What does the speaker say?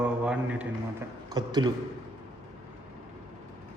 వాడినట్టు అనమాట కత్తులు.